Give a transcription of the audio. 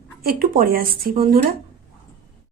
একটু পরে আসছি বন্ধুরা।